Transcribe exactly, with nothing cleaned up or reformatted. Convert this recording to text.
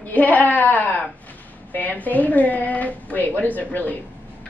Yeah! Fan favorite. Wait, what is it really?